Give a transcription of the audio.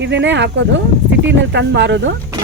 ಇದನ್ನೇ ಹಾಕೋದು, ಸಿಟಿನಲ್ಲಿ ತಂದು ಮಾರೋದು.